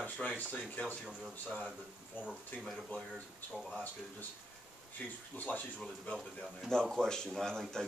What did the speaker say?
Of strange seeing Kelsey on the other side, the former teammate of Blair's at Starkville High School. Just she looks like she's really developing down there. No question. I think they